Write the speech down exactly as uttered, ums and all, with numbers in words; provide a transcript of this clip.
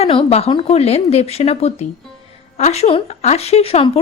কেন বাহন করলেন দেবসেনাপতি? আসুন আজ সেই সম্পর্ক।